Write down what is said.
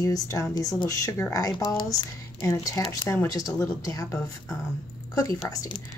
Used these little sugar eyeballs and attached them with just a little dab of cookie frosting.